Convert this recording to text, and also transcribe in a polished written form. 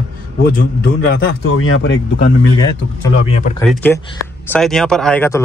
वो ढूंढ रहा था, तो अभी यहाँ पर एक दुकान में मिल गया है। तो चलो अभी यहाँ पर खरीद के शायद यहाँ पर आएगा तो।